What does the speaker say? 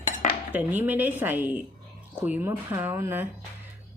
แต่นี้ไม่ได้ใส่ขุยมะพร้าวนะ